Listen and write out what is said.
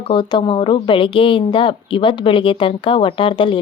ಗೌತಮ್ ಅವರು ಬೆಳಗ್ಗೆಯಿಂದ ಇವತ್ತು ಬೆಳಗ್ಗೆ ತನಕ ವಠಾರದಲ್ಲಿ.